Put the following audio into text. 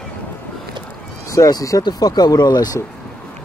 Sassy, shut the fuck up with all that shit.